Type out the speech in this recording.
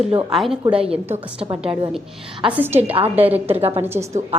ఆయన కూడా ఎంతో కష్టపడ్డాడు అని. అసిస్టెంట్ ఆర్ట్ డైరెక్టర్గా పనిచేస్తూ.